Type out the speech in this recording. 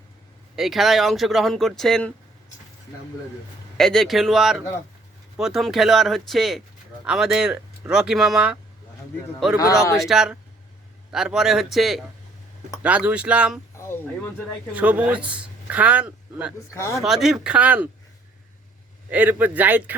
এই খেলায় অংশগ্রহণ করছেন। এই যে খেলোয়াড়, প্রথম খেলোয়াড় হচ্ছে আমাদের রকি মামা ওরফে রক স্টার, তারপরে হচ্ছে রাজু ইসলাম, সবুজ খান, সজীব খান, এরপর জাহিদ খান।